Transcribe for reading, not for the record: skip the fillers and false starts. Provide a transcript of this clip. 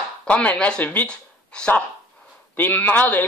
Kom med en masse hvidt. Så. Det er meget.